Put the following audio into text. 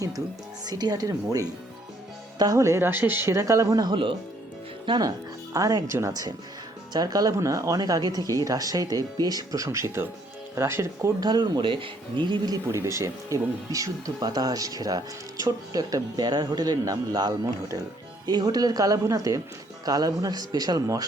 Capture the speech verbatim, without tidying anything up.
কিন্তু সিটি হাটের মোড়েই। তাহলে রাজশাহীর সেরা কালাভুনা হলো, না না, আর একজন আছে যার কালাভুনা অনেক আগে থেকেই রাজশাহীতে বেশ প্রশংসিত। রাজশাহীর কোটঢালুর মোড়ে নিরিবিলি পরিবেশে এবং বিশুদ্ধ বাতাস ঘেরা ছোট্ট একটা বেড়ার হোটেলের নাম লালমন হোটেল। এই হোটেলের কালাভুনাতে কালাভুনার স্পেশাল মশলা।